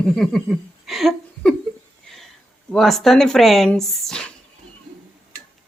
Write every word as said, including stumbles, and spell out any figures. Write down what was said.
వస్తుంది ఫ్రెండ్స్.